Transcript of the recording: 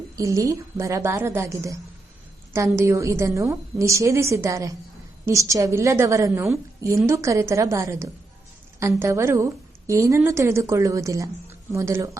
ಇಲ್ಲಿ ಬರಬಾರದಾಗಿದೆ. ತಂದೆಯು ಇದನ್ನು ನಿಷೇಧಿಸಿದ್ದಾರೆ. ನಿಶ್ಚಯವಿಲ್ಲದವರನ್ನು ಎಂದೂ ಕರೆತರಬಾರದು. ಅಂಥವರು ಏನನ್ನೂ ತಿಳಿದುಕೊಳ್ಳುವುದಿಲ್ಲ. ಮೊದಲು.